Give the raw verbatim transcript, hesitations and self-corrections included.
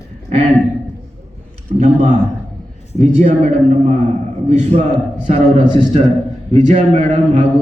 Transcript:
And ನಮ್ಮ ವಿಜಯ madam, ನಮ್ಮ ವಿಶ್ವ ಸರ್ ಅವರ ಸಿಸ್ಟರ್ ವಿಜಯ ಮೇಡಮ್ ಹಾಗೂ.